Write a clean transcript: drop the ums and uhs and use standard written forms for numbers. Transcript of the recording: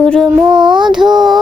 মধুর।